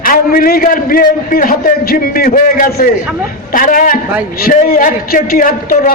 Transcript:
আওয়ামী লীগ আর বিএনপির হাতে জিম্মি হয়ে গেছে। তারা সেই একচেটিয়াত্ব।